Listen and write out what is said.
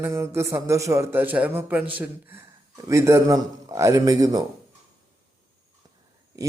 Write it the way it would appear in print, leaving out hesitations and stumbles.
ജനങ്ങൾക്ക് സന്തോഷ വാർത്ത. ക്ഷേമ പെൻഷൻ വിതരണം ആരംഭിക്കുന്നു.